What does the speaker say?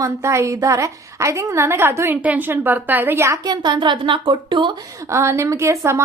ಅಂತ ಇದ್ದಾರೆ. I think ನನಗೆ ಅದು ಇಂಟೆನ್ಷನ್ ಬರ್ತಾ ಇದೆ. ಯಾಕೆ ಅಂತಂದ್ರೆ ಅದನ್ನ ಕೊಟ್ಟು ನಿಮಗೆ.